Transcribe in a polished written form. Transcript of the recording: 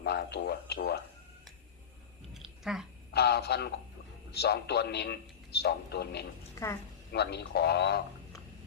มาตัวชัวร์ ค่ะ ฟันสองตัวเน้นสองตัวเน้น ค่ะ งวดนี้ขอ